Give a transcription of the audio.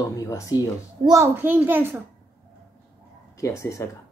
Mis vacíos. ¡Wow! ¡Qué intenso! ¿Qué haces acá?